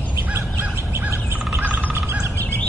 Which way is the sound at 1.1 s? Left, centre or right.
Right.